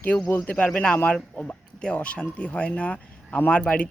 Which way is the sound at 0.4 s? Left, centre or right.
Left.